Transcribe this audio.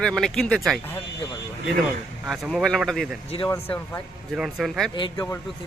মানে কিনতে চাই? হ্যাঁ, দিতে পারবো। দিতে পারবে। আচ্ছা, মোবাইল নাম্বারটা দিয়ে দেন। 0175 0175 822।